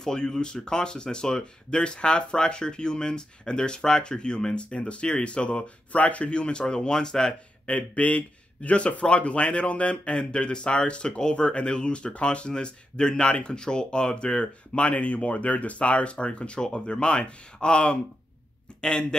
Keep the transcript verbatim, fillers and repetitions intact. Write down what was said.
You lose your consciousness. So there's half fractured humans and there's fractured humans in the series. So the fractured humans are the ones that a big, just a frog landed on them and their desires took over and they lose their consciousness. They're not in control of their mind anymore. Their desires are in control of their mind. Um, and then